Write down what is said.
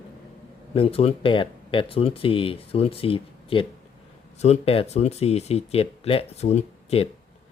108 804 047 08 04 47 และ 07